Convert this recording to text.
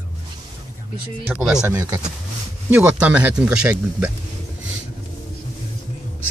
És akkor veszem őket. Nyugodtan mehetünk a seggükbe.